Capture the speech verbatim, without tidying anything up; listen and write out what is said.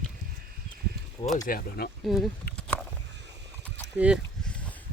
โอ้ยแซ่บแล้วเนาะ อืม คือ